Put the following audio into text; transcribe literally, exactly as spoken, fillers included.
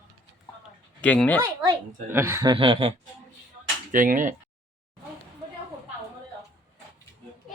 เก่งเนี่ย เฮ้ยเฮ้ย เก่งนี่ ไม่ได้เอาขวดเปล่ามาเลยเหรอ?